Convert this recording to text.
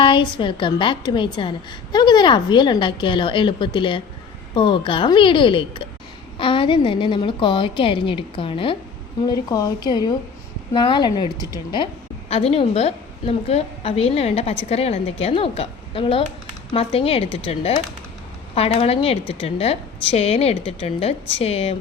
Guys, welcome back to my channel. നമുക്കിതൊരു അവിയൽ ഉണ്ടാക്കിയാലോ എളുപ്പത്തിൽ? പോകാം വീഡിയോയിലേക്ക്. ആദ്യം തന്നെ നമ്മൾ കോവയ്ക്ക അരിഞ്ഞെടുക്കുകയാണ്. നമ്മളൊരു കോവയ്ക്ക ഒരു 4 എണ്ണം എടുത്തിട്ടുണ്ട്. അതിനു മുമ്പ് നമുക്ക് അവിയലിന് വേണ്ട പച്ചക്കറികൾ എന്തൊക്കെയാണെന്ന് നോക്കാം. നമ്മൾ മത്തങ്ങ എടുത്തിട്ടുണ്ട്, പടവളങ്ങ എടുത്തിട്ടുണ്ട്, ചേന എടുത്തിട്ടുണ്ട്,